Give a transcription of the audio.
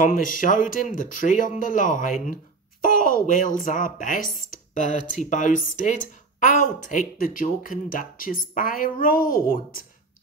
Thomas showed him the tree on the line. "Four wheels are best," Bertie boasted. "I'll take the Duke and Duchess by road."